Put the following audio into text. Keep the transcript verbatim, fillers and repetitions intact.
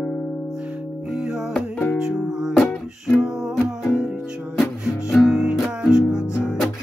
Ihaj, csuhaj, sóhaj, ricsaj, sírás, kacaj.